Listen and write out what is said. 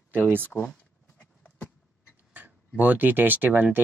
तो इसको बहुत ही टेस्टी बनते।